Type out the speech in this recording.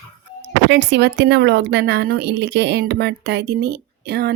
Friends, ಇವತ್ತಿನ ವ್ಲಾಗ್ನ ನಾನು ಇಲ್ಲಿಗೆ ಎಂಡ್ ಮಾಡ್ತಾಯಿದ್ದೀನಿ.